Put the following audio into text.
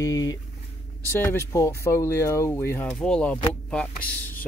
The service portfolio, we have all our book packs.